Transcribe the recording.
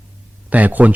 แต่คน